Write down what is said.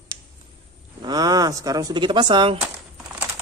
Nah, sekarang sudah kita pasang.